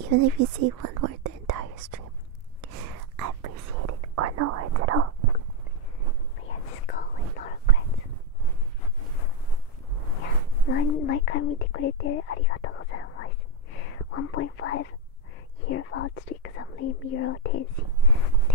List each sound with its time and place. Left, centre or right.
0.0 s whispering: right
6.4 s whispering: left
10.6 s speech: left